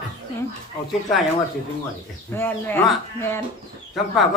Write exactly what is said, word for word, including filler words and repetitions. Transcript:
เอาชุดใต้ยังว่าสิทุกงวด แม่นแม่นแม่น จำป้า